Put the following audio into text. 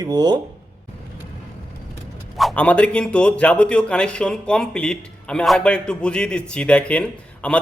আমাদের কিন্তু যাবতীয় কানেকশন কমপ্লিট। আমি আরেকবার একটু বুঝিয়ে দিচ্ছি, দেখেন।